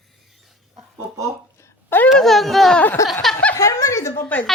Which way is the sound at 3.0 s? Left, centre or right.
Left.